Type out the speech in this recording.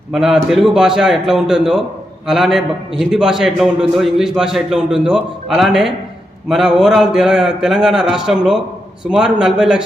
మన తెలుగు భాష ఎట్లా ఉంటుందో, అలానే హిందీ భాష ఎట్లా ఉంటుందో, ఇంగ్లీష్ భాష ఎట్లా ఉంటుందో, అలానే మన ఓవరాల్ తెలంగాణ రాష్ట్రంలో సుమారు 40 లక్షల.